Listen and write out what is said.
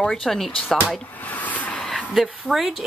Storage on each side. The fridge